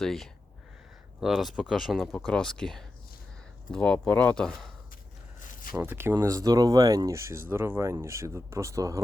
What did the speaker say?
Зараз поки що на покраски два апарата. Ось такі вони здоровенніші, здоровенніші. Тут просто.